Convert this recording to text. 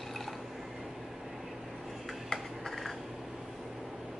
(no speech)